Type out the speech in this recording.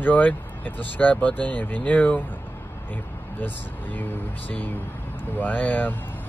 Enjoyed, hit the subscribe button if you're new. If you see who I am.